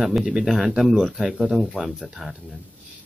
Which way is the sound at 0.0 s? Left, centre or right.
Centre.